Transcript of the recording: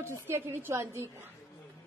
Tusikie kilichoandikwa.